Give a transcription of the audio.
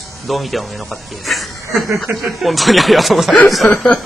どう見ても目の敵です。本当にありがとうございました。